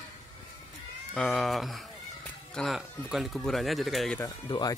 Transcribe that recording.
Karena bukan di kuburannya, jadi kayak kita doa.